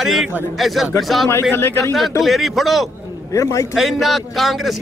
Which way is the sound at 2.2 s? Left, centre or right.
Centre.